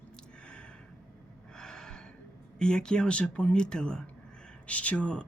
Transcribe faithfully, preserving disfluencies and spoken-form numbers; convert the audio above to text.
І як я вже помітила, що